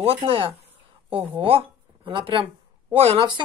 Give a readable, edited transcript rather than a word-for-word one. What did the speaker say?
Плотная. Ого, она прям... Ой, она все.